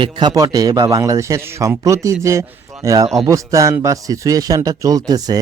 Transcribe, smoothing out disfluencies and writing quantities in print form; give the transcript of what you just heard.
প্রেক্ষাপটে বা বাংলাদেশের সম্প্রতি যে অবস্থান বা সিচুয়েশনটা চলতেছে।